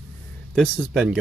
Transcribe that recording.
This has been